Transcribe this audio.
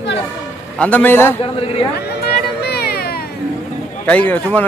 அந்த மயில கை சும்மா.